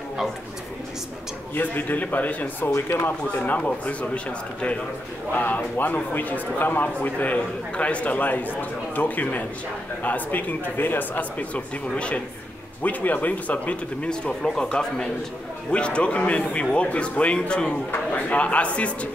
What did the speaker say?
Outputs from this meeting? Yes, the deliberations. So we came up with a number of resolutions today, one of which is to come up with a crystallized document speaking to various aspects of devolution, which we are going to submit to the Ministry of Local Government, which document we hope is going to assist.